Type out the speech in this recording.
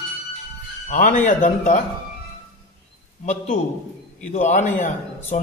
ಆನೆಯ ದಂತ ಮತ್ತು ಇದು ಆನೆಯ ಸೊಂಟ.